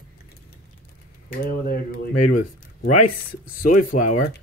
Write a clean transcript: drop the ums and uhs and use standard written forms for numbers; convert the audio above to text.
Way over there, Julie. Made with rice, soy flour,